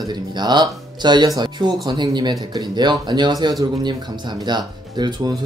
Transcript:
드립니다. 자, 이어서 효건행님의 댓글인데요. 안녕하세요 돌곰님, 감사합니다. 늘 좋은